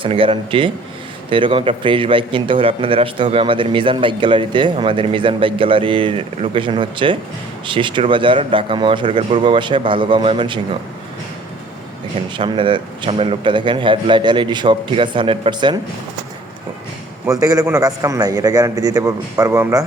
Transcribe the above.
Guarantee. তো এরকম একটা ফ্রেশ বাইক কিনতে হলে আপনাদের আসতে হবে আমাদের মিজান বাইক গ্যালারিতে। আমাদের মিজান বাইক গ্যালারির লোকেশন হচ্ছে শিষ্টুর বাজার, ঢাকা মহাসড়কের পূর্ব পাশে, ভালুকা, ময়মনসিংহ। দেখেন সামনের লোকটা দেখেন, হেডলাইট, এলইডি সব ঠিক আছে 100%। বলতে গেলে কোনো কাজ কাম নাই, এটা গ্যারান্টি দিতে পারবো আমরা।